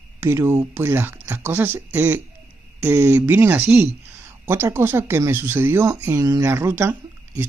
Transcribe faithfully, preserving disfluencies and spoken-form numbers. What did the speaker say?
Pero pues las, las cosas eh, eh, vienen así. Otra cosa que me sucedió en la ruta, y